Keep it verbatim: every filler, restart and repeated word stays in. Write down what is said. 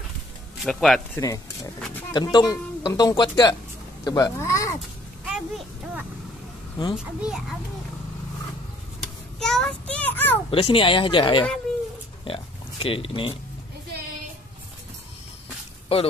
Gak kuat sini. Kentung, kentung kuat gak? Coba. Kuat. Abi, coba. Hmm? Abi, abi. Udah sini ayah aja, ayah. Ya, oke ini. Aduh.